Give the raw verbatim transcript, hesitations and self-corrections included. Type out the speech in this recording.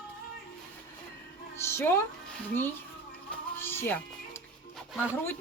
Що в ній ще? Нагрудник.